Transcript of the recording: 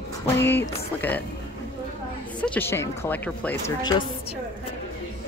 Plates, look at it. Such a shame collector plates are just